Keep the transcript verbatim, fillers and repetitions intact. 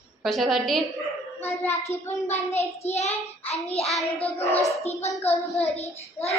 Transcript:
कशासाठी? मला राखी पण बांधायची आहे आणि आम्ही दोघं मस्ती पण करू घरी.